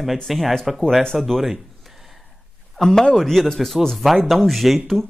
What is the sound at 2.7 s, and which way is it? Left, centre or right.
Speech, centre.